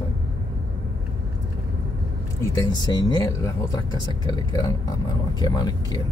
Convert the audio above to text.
Y te enseñé las otras casas que le quedan a mano, aquí a mano izquierda.